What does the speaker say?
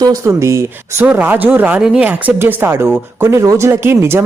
తోస్తుంది. So రాజు రాణిని accept చేస్తాడు. కొన్ని రోజులకి నిజమైన